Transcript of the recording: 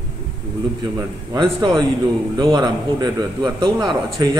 ဘယ်လိုပြောမလဲ one stop ကြီးလို့လောက်ရတာမဟုတ်တဲ့အတွက် သူက3လတော့အချိန်